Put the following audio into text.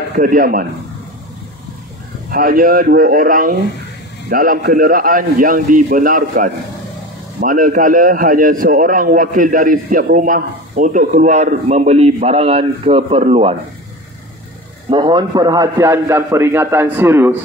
Kediaman. Hanya dua orang dalam kenderaan yang dibenarkan, manakala hanya seorang wakil dari setiap rumah untuk keluar membeli barangan keperluan. Mohon perhatian dan peringatan serius.